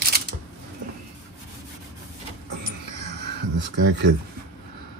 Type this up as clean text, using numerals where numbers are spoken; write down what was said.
This guy could.